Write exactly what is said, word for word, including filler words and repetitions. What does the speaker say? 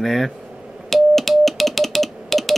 ね。